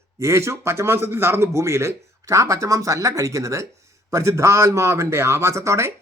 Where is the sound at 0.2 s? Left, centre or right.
Right.